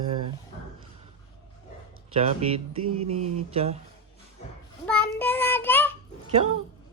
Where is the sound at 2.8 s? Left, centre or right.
Right.